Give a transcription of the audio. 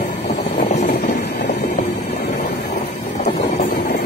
(no speech)